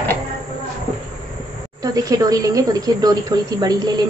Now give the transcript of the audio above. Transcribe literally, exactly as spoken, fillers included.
तो देखिए डोरी लेंगे, तो देखिए डोरी थोड़ी सी बड़ी ले लेनी।